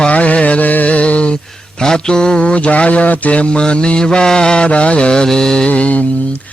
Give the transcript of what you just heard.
રે, થાતું જાય તેમ નિવારાય રે.